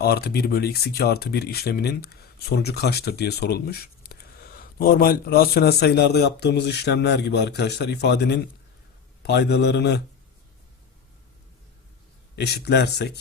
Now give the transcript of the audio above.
Artı 1 bölü x2 artı 1 işleminin sonucu kaçtır diye sorulmuş. Normal rasyonel sayılarda yaptığımız işlemler gibi arkadaşlar, ifadenin paydalarını eşitlersek.